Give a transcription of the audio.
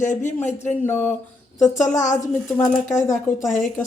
जय भीम मैत्रिणींनो. तर चला, आज मी तुम्हाला काय दाखवत आहे का.